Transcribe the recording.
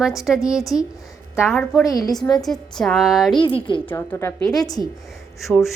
মাছটা দিয়েছি। তারপরে ইলিশ মাছের চারিদিকে যতটা পেরেছি সর্ষে।